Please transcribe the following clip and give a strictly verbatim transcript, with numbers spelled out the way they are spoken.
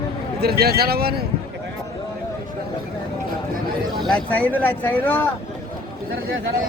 ఇద్దరు దేశాల లక్ష ఐదు, లక్ష ఐదు. ఇతర దేశాల.